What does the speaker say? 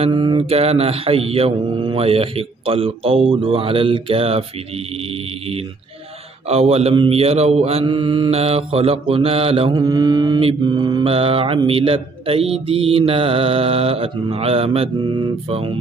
من كان حيا ويحق القول على الكافرين. أولم يروا أنا خلقنا لهم مما عملت أيدينا أنعاما فهم.